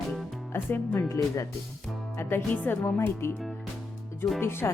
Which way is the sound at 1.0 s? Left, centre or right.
Left.